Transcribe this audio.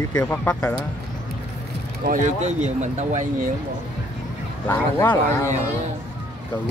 Kêu phát phát rồi đó. Coi vậy chứ nhiều mình tao quay nhiều không? Lạ quá lạ mà.